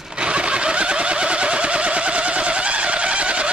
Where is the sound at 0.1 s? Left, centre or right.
Right.